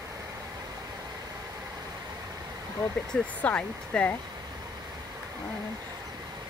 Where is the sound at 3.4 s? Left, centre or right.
Centre.